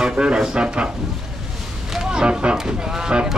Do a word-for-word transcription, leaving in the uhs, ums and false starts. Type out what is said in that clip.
头家来三百，三百，三百。